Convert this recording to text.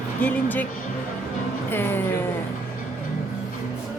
Gelincik.